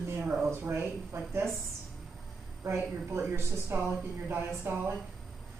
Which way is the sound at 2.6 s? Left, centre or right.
Right.